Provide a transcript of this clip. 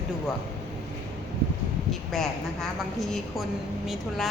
ดวก อีกแบบนะคะ บางทีคนมีธุระ